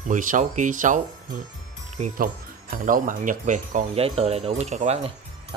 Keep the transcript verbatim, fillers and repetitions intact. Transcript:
mười sáu ki lô gam sáu, nguyên thùng, hàng đấu mạng Nhật về, còn giấy tờ đầy đủ cho các bác nha.